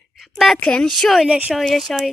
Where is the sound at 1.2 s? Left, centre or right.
Centre.